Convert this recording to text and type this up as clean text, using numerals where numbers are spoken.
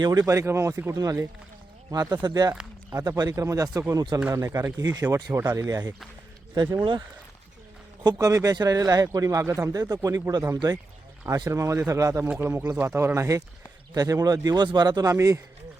एवढी परिक्रमावासी कुठून आले? मग आता सध्या आता परिक्रमा जास्त कोण उचलणार नाही, कारण की ही शेवट शेवट आलेली आहे. त्याच्यामुळं खूप कमी बॅच राहिलेलं आहे. कोणी मागं थांबतोय तर कोणी पुढं थांबतोय. आश्रमामध्ये सगळं आता मोकळं मोकळंच वातावरण आहे. त्याच्यामुळं दिवसभरातून आम्ही.